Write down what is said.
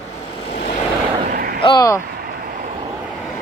O.